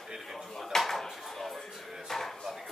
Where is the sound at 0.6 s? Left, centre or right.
Centre.